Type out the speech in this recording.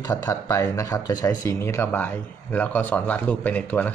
ถัดๆไปนะครับ จะใช้สีนี้ระบาย แล้วก็สอนวาดรูปไปในตัวนะ